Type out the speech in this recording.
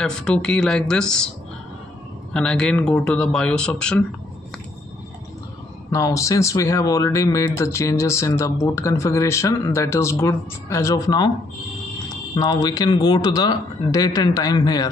F2 key like this and again go to the BIOS option. Now since we have already made the changes in the boot configuration, that is good as of now. Now we can go to the date and time here.